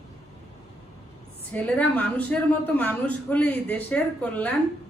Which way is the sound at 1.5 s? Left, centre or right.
Centre.